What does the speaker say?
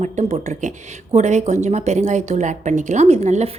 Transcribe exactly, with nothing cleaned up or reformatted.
மட்டும் போட்டிருக்கேன். கூடவே கொஞ்சமாக பெருங்காயத்தூள் ஆட் பண்ணிக்கலாம். இது நல்ல.